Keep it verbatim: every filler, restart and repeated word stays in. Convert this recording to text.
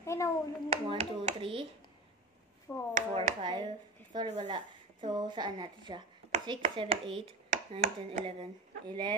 Ay, nahulog na. one, two, three, Four. four, five. Sorry, wala. So, saan natin siya? six, seven, eight, nine, ten, eleven. eleven.